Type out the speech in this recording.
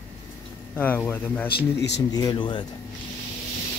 ها هو هذا، مع شنو الاسم ديالو هذا.